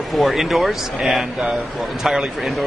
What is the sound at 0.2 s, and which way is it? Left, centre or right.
A man's voice, centre.